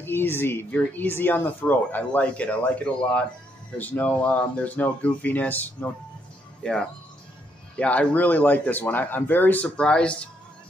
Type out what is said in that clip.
Easy, very easy on the throat. I like it. I like it a lot. There's no goofiness. No, yeah. Yeah, I really like this one. I'm very surprised.